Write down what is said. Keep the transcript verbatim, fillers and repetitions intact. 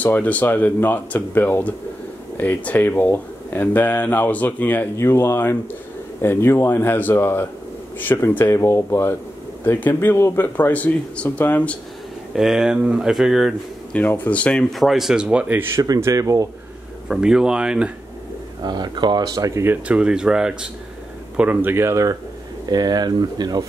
So I decided not to build a table. And then I was looking at Uline, and Uline has a shipping table, but they can be a little bit pricey sometimes. And I figured, you know, for the same price as what a shipping table from Uline uh, costs, I could get two of these racks, put them together, and, you know,